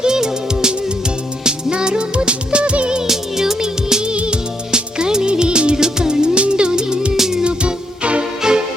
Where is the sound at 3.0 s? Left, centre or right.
Centre.